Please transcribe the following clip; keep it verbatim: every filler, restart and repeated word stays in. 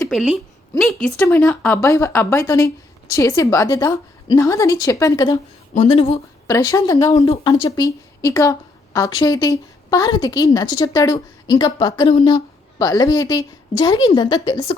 పెళ్ళి నీకు ఇష్టమైన అబ్బాయి అబ్బాయితోనే చేసే బాధ్యత నాదని చెప్పాను కదా, ముందు నువ్వు ప్రశాంతంగా ఉండు అని చెప్పి ఇక అక్షయ్ అయితే పార్వతికి నచ్చ చెప్తాడు. ఇంకా పక్కన ఉన్న పల్లవి అయితే జరిగిందంతా తెలుసు.